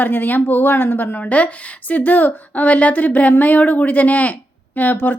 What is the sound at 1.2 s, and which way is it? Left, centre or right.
A woman's voice, left.